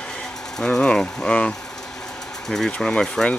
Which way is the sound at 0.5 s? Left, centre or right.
Centre.